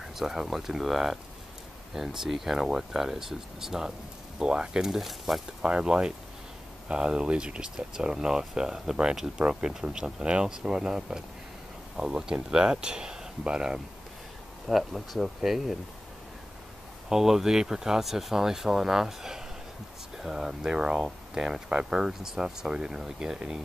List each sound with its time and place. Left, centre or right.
0.2 s speech: centre
5.6 s speech: centre
14.7 s speech: centre
17.1 s speech: centre